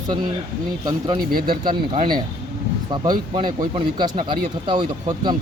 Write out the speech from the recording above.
તંત્રની બેદરકારીને કારણે સ્વાભાવિકપણે કોઈપણ વિકાસના કાર્યો થતા હોય તો ખોદકામ.